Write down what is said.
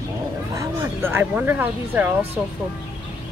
Wow, I wonder how these are all so full.